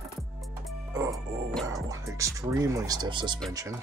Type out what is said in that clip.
Oh wow, extremely stiff suspension.